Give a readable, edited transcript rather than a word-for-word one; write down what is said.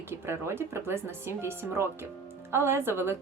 Дикій природі приблизно 7-8 років, але за великою